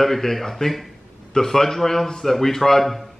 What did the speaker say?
Cake, I think the fudge rounds that we tried